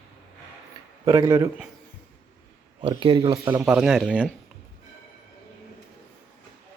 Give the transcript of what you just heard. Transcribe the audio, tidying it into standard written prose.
പിറകിലൊരു work ഏരിയക്കുള്ള സ്ഥലം പറഞ്ഞായിരുന്നു ഞാൻ.